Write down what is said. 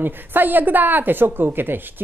に最悪だーってショックを受けて引き